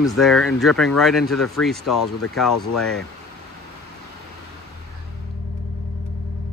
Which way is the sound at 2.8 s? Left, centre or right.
Centre.